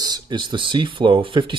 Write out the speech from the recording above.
This is the Seaflo